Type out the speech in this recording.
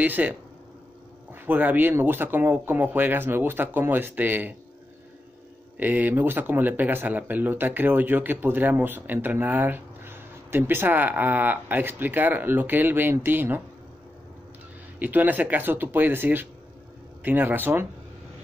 Dice: juega bien, me gusta cómo juegas, me gusta cómo le pegas a la pelota, creo yo que podríamos entrenar. Te empieza a explicar lo que él ve en ti, ¿no? Y tú en ese caso tú puedes decir: tienes razón.